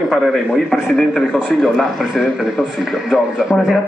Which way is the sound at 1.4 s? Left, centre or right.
Centre.